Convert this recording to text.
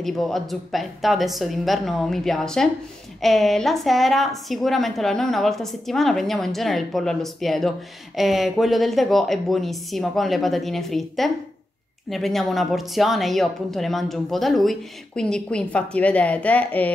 Tipo a zuppetta, adesso d'inverno mi piace. E la sera sicuramente, allora, noi una volta a settimana prendiamo in genere il pollo allo spiedo, quello del Decò è buonissimo con le patatine fritte. Ne prendiamo una porzione, io appunto ne mangio un po' da lui, quindi qui infatti vedete.